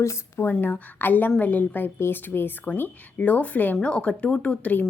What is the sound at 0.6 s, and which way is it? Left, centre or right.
A woman's voice, left.